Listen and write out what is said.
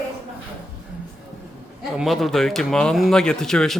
엄마들도 이렇게 만나게 드시고 계십니다.